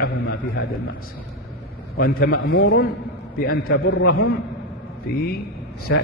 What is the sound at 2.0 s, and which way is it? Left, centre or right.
A man's voice, left.